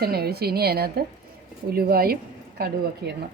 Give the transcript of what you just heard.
എണ്ണ ഒഴിച്ച് ഇനി അതിനകത്ത് ഉലുവായും കടുവൊക്കെ ഇടണം.